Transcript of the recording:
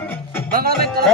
બંગાળમાં.